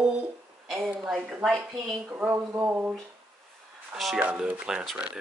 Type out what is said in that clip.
And like light pink, rose gold. She got little plants right there.